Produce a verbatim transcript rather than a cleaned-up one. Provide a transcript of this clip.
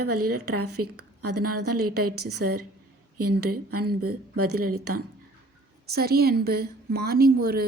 வழியில் டிராஃபிக், அதனால தான் லேட் ஆயிடுச்சு சார் என்று அன்பு பதிலளித்தான். சரி அன்பு, மார்னிங் ஒரு.